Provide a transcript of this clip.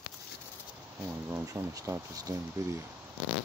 Hold on, girl, I'm trying to stop this damn video.